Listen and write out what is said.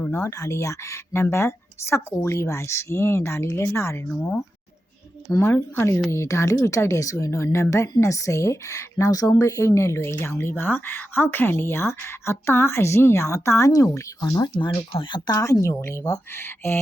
နော်ဒါလေးကနံပါတ်19လေးပါရှင်။ဒါလေးလည်းလှတယ်နော်မမတို့ညီမလေးတို့ရေဒါလေးကိုကြိုက်တယ်ဆိုရင်တော့နံပါတ်20နောက်ဆုံးပိတ်အိတ်နဲ့လွယ်ရောင်လေးပါ။အောက်ခံလေးကအသားအရင်ရောင်အသားညိုလေးပေါ့နော်ညီမတို့ခေါ်ရင်အသားအညိုလေးပေါ့။အဲ။